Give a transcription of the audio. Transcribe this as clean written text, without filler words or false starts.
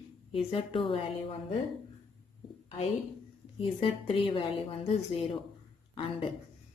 Z2 value வந்து ஐ, Z3 value வந்து 0 and.